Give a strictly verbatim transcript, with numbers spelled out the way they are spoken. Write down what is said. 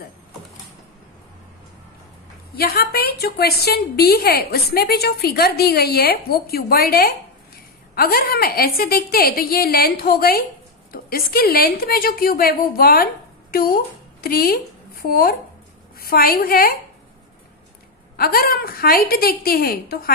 यहाँ पे जो क्वेश्चन बी है उसमें भी जो फिगर दी गई है वो क्यूबॉइड है। अगर हम ऐसे देखते हैं तो ये लेंथ हो गई, तो इसकी लेंथ में जो क्यूब है वो one two three four five है। अगर हम हाइट देखते हैं तो।